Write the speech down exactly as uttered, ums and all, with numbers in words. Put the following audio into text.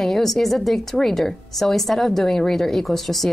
Use is the dict reader. So instead of doing reader equals to C.